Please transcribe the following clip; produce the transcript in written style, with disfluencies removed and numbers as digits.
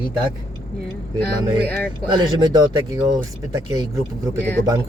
Tak? Yeah. Mamy, We are należymy do takiej grupy tego banku.